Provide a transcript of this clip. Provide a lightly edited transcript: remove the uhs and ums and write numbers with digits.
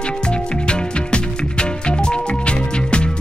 (no speech)